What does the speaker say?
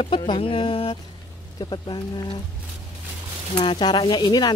Cepet banget, cepet banget. Nah, caranya ini nanti.